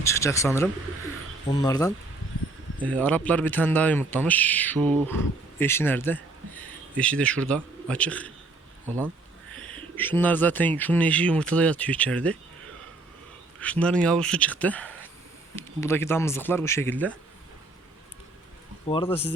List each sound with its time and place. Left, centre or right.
0.0 s speech: centre
9.6 s speech: centre
13.6 s speech: centre
18.9 s speech: centre